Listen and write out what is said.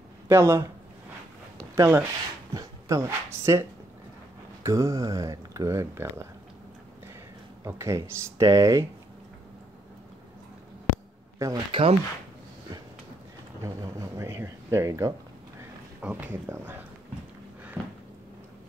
Bella, Bella, Bella, sit. Good, good, Bella. Okay, stay. Bella, come. No, no, no, right here. There you go. Okay, Bella.